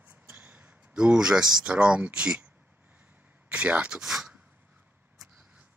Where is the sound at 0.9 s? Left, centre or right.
Centre.